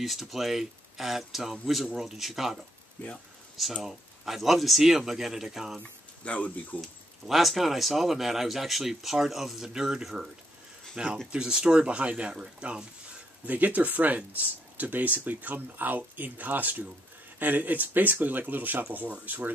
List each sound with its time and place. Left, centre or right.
0.0 s speech: centre
3.0 s speech: left
3.8 s speech: centre
5.8 s speech: left
6.8 s speech: centre
13.5 s speech: right